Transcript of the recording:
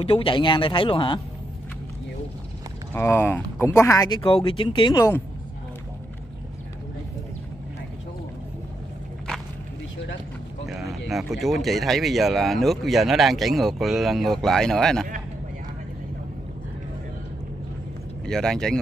Chú chạy ngang đây thấy luôn hả? Cũng có hai cái cô kia chứng kiến luôn. Nè, cô chú anh chị thấy bây giờ là nước bây giờ nó đang chảy ngược lại nữa nè. Giờ đang chảy ngược.